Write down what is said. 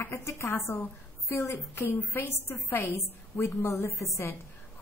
At the castle, Philip came face to face with Maleficent,